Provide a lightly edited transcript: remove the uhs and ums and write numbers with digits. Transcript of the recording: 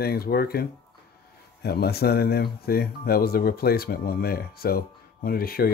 Things working. Got my son and them. See, that was the replacement one there. So I wanted to show you.